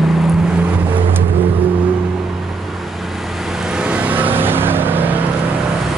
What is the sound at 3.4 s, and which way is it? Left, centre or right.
Vehicle, centre.